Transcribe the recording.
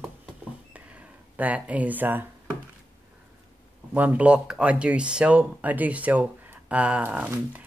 That is one block I do sell. I do sell.